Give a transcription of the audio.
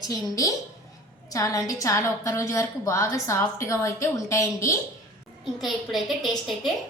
చేయండి. చాలా అంటే చాలా ఒక్కరోజు వరకు బాగా సాఫ్ట్గా అయితే ఉంటాయండి. ఇంకా ఇప్పుడైతే టేస్ట్ అయితే.